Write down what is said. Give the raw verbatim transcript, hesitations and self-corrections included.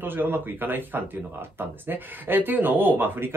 投資がうまくいかない期間っていうのがあったんですね。えー、っていうのを、まあ、振り返